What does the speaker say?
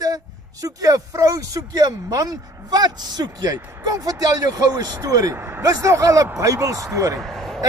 Soek jy 'n vrou, soek jy 'n man? Wat soek jy? Kom vertel jou gou 'n storie. Dis nogal 'n Bybelstorie.